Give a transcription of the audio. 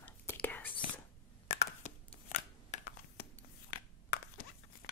Di Guess.